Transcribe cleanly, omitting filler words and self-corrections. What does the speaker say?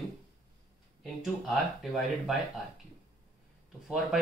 Into R divided by R cube. तो 4 पाई।